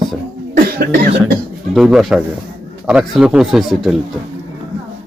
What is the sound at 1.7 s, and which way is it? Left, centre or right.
A man's voice, centre.